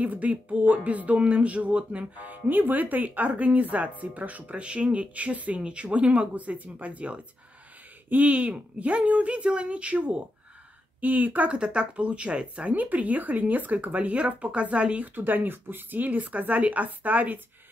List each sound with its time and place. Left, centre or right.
0.0 s speech: right
5.6 s speech: right
11.6 s speech: right
15.0 s speech: right